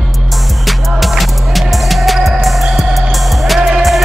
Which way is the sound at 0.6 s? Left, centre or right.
Centre.